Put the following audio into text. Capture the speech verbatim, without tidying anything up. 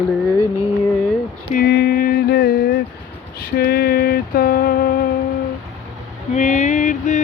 নিয়েছিলে সে।